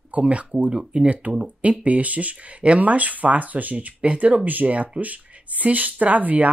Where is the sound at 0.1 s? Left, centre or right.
Right.